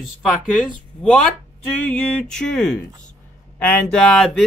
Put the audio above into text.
Fuckers? What do you choose? And this.